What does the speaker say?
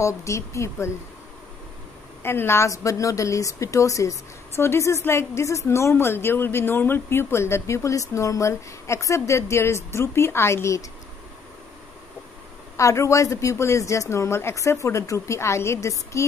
Of the pupil. And last but not the least, ptosis. So this is normal. There will be normal pupil. That pupil is normal except that there is droopy eyelid. Otherwise the pupil is just normal except for the droopy eyelid. The skin